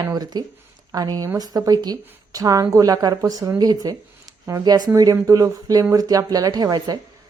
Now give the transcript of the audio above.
वरती आणि मस्तपैकी छान गोलाकार पसरून घ्यायचे. Gas medium to low फ्लेमवरती आपल्याला ठेवायचा आहे.